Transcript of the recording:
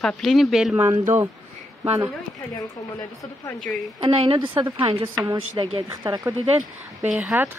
Паплини Белмондо. Мана. Ана ино 250 сомон шудагия, духтарако, диден, беҳад.